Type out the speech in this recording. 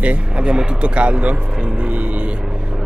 E abbiamo tutto caldo, quindi.